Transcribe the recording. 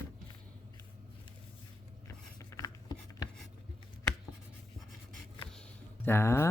자,